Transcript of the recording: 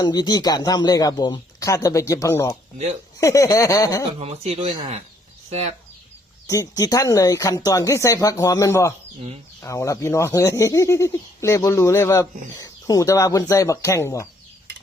วิธีการทำเลยครับผมข้าจะไปเก็บผักหนอก เดี๋ยว ต้นหอมผักชีด้วยนะแซ่บ ที่ท่านเลยขั้นตอนคือใส่ผักหอมแมันบ่ อืม เอาละพี่น้องเอ้ย เลยบ่รู้เลยว่าหูแต่ว่าเพิ่นใส่บักแข้งบ่